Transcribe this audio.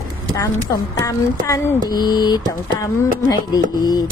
ตำส้มตำชั้นดีต้องตำให้ดี